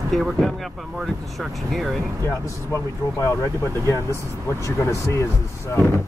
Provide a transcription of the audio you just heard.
Okay, we're coming up on more construction here, eh? Yeah, this is one we drove by already, but again, this is what you're going to see is this.